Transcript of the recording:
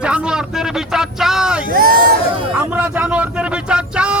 জানোয়ারদের বিচার চাই, আমরা জানোয়ারদের বিচার চাই।